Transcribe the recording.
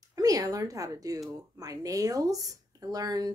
I mean, I learned how to do my nails. I learned